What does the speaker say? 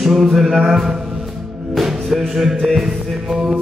Choses-là, se jeter ces mots.